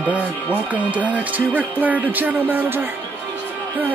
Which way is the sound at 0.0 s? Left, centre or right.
Centre.